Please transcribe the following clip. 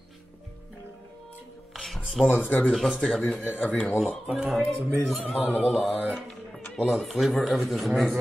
Wallah, this is gonna be the best steak I've eaten, wallah. It's amazing. SubhanAllah, wallah. Wallah, the flavor, everything's amazing.